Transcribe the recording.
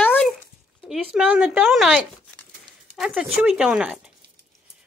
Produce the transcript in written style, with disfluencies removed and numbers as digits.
You smelling the donut? That's a chewy donut.